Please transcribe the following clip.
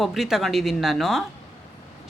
ಕೊಬ್ಬರಿ ತಗೊಂಡಿದ್ದೀನಿ ನಾನು.